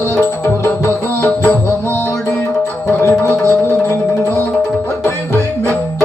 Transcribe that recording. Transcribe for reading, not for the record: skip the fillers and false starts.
ಪುರವಸಾಧ್ಯವ ಮಾಡಿ ಹರಿ ಮೊದಲು ನಿನ್ನ ಅರ್ಚಿಸಿ.